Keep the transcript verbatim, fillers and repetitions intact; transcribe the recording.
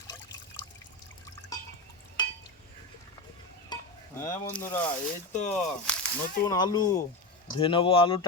হ্যাঁ বন্ধুরা, এই তো নতুন আলু ধুয়ে নেবো আলুটা।